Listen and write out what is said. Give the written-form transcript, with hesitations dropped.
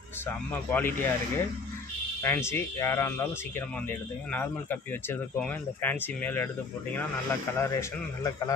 செம்ம குவாலிட்டியாக இருக்குது. ஃபேன்சி யாராக இருந்தாலும் சீக்கிரமாக வந்து எடுத்துங்க. நார்மல் கப்பி வச்சுருக்கவங்க இந்த ஃபேன்சி மேலே எடுத்து போட்டிங்கன்னா நல்லா கலரேஷன், நல்ல கலர்.